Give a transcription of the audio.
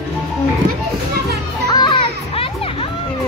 Anne.